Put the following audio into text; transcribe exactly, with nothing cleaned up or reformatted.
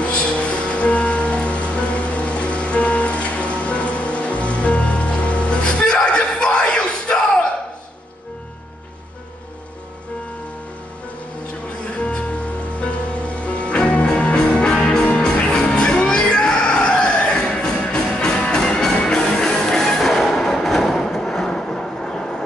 And I defy you, stars! Juliet. Juliet!